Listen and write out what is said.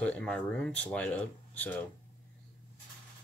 Put in my room to light up. So.